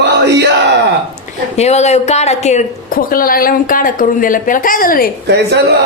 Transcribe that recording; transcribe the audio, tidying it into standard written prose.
भैया. हे बघा, ह्यो काढा के खोकला लागला म्हणून काढा करून दिला प्याला. काय झालं रे? कैसा?